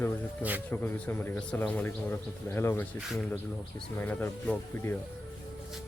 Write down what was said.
সর্বশক্তিমান সকল কিছু মালিক। আসসালামু আলাইকুম রহমতুল্লাহ। Hello guys, it's me Imdadul Haque, it's my another vlog video.